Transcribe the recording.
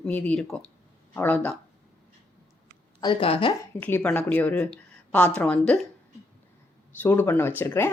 மீதி இருக்கும், அவ்வளோதான். அதுக்காக இட்லி பண்ணக்கூடிய ஒரு பாத்திரம் வந்து சூடு பண்ண வச்சுருக்கிறேன்.